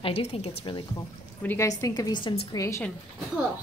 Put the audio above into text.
I do think it's really cool. What do you guys think of Easton's creation? Cool.